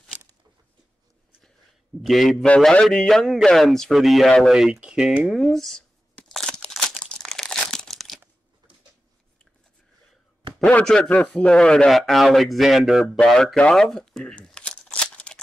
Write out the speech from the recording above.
Gabe Vilardi, Young Guns for the LA Kings. Portrait for Florida, Aleksander Barkov.